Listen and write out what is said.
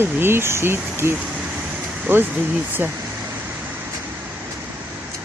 Решітки. Ось дивіться.